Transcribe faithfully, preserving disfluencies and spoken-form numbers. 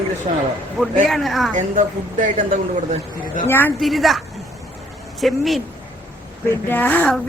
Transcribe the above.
ഇഷ്ടമാണോ? ഫുഡിയാണ് ആ. എന്താ ഫുഡായിട്ട് എന്താ കൊണ്ടു കൊടുത്തത്? ഞാൻ തിരുത, ചെമ്മീൻ, പിന്നെ.